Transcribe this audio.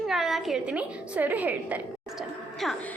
ಗಳನ್ನ ಕೇಳ್ತೀನಿ, ಸೊ ಇವರು ಹೇಳ್ತಾರೆ. ಹಾಂ.